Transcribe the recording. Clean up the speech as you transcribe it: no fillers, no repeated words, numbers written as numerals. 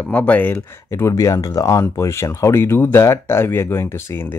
mobile, it would be under the on position. How do you do that? We are going to see in this.